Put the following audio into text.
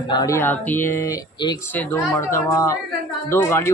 गाड़ी आती है एक से दो मरतबा, दो गाड़ी।